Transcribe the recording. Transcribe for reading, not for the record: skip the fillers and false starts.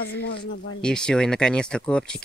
И все, и наконец-то копчики.